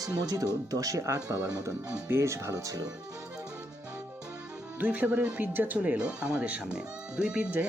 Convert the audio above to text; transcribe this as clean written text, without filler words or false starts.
Mojito 10-এ 8 পাওয়ার মতন, বেশ ভালো ছিল। দুই ফ্লেভারের পিৎজা চলে এলো আমাদের সামনে। দুই পিৎজাই।